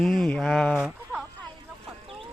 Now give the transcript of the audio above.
นี่